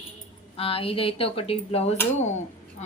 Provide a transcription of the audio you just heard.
ఇదైతే ఒకటి బ్లౌజు.